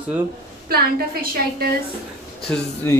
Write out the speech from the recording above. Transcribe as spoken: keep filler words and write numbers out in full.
Plantar fasciitis. Tiz.